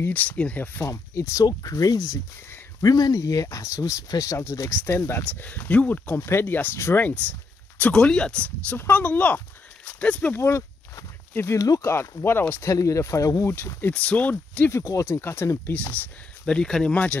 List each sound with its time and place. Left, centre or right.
0.1 s speech: left
0.8 s speech: left
1.4 s speech: left
4.8 s speech: left
7.9 s speech: centre
8.6 s speech: left
10.3 s speech: left
11.5 s speech: left
11.8 s speech: left
12.7 s speech: left
13.9 s speech: centre
14.7 s speech: left
15.7 s speech: left
16.4 s speech: centre